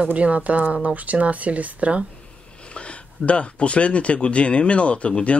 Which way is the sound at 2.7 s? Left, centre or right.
Left.